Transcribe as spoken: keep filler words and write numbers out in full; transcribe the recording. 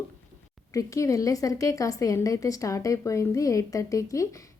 Tricky వెళ్ళేసరికి కాస్త ఎండ అయితే స్టార్ట్ అయిపోయింది ఎయిట్ థర్టీకి.